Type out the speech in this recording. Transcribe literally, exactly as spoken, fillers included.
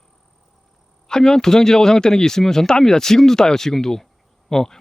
하면 도장지라고 생각되는 게 있으면 전 땁니다. 지금도 따요. 지금도. 어.